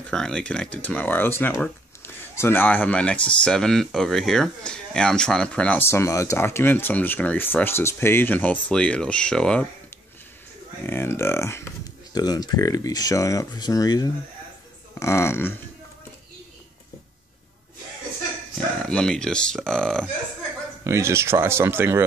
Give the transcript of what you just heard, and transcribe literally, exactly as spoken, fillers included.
Currently connected to my wireless network. So now I have my Nexus seven over here, and I'm trying to print out some uh, documents. So I'm just gonna refresh this page and hopefully it'll show up. And uh, doesn't appear to be showing up for some reason. Um, yeah, let me just uh, let me just try something real.